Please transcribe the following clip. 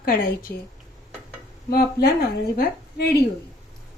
काढायची. मग आपला नारळी भात रेडी होईल.